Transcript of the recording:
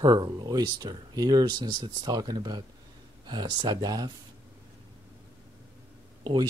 Pearl, oyster. Here, since it's talking about sadaf,